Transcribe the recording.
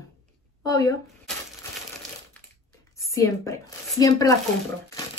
Obvio. Siempre, siempre las compro.